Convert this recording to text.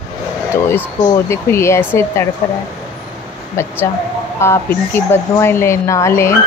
तो इसको देखो, ये ऐसे तड़प रहा है बच्चा। आप इनकी बददुआएं लें ना लें।